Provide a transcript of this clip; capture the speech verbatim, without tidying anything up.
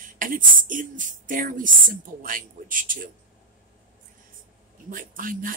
And it's in fairly simple language, too. You might find that.